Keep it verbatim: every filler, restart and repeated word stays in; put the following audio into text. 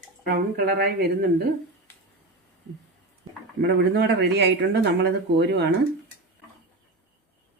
Brown കളറായി വരുന്നുണ്ട്. നമ്മുടെ ഉഴുന്നുവട റെഡി ആയിട്ടുണ്ട്. നമ്മളത് കോരുവാണ്.